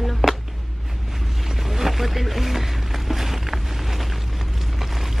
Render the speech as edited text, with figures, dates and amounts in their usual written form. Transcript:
Ano? Put in.